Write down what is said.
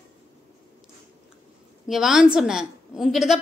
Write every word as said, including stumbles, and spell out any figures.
இங்கே வான்னு சொன்னேன். உங்ககிட்ட தான்.